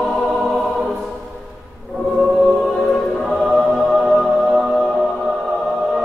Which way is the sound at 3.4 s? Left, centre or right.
Centre.